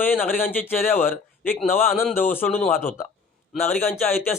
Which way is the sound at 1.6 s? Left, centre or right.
Centre.